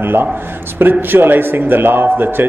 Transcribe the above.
Law, spiritualising the law of the church.